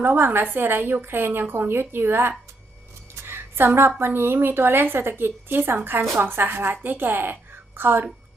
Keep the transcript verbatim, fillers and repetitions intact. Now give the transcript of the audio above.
ระหว่างรัสเซียและยูเครนยังคงยืดเยื้อ สำหรับวันนี้มีตัวเลขเศรษฐกิจที่สำคัญของสหรัฐได้แก่ คอ